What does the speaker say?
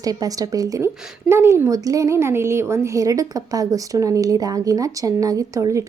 Step by step ಹೇಳ್ತೀನಿ. ನಾನಿಲ್ಲಿ ಮೊದಲೇ ನಾನಿಲ್ಲಿ ಒಂದು 2 ಕಪ್ ಆಗೋಷ್ಟು ನಾನಿಲ್ಲಿ ರಾಗಿನ ಚೆನ್ನಾಗಿ ತೊಳೆದಿಟ್ಕೊಂಡಿದ್ದೀನಿ.